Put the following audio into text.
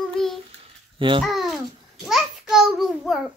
Yeah. Oh, let's go to work.